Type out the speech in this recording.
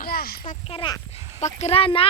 पकरा। पकरा ना।